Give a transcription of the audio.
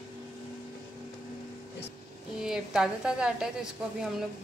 ये ताज़ा ताज़ा आटा है तो इसको अभी हम लोग।